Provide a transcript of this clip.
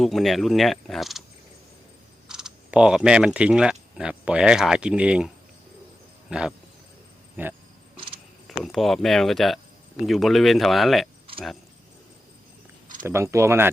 ลูกมันเนี่ยรุ่นเนี้ยนะครับ พ่อกับแม่มันทิ้งแล้วนะครับ ปล่อยให้หากินเอง นะครับ เนี่ย ส่วนพ่อแม่มันก็จะอยู่บริเวณแถวนั้นแหละนะครับ แต่บางตัวมันอาจ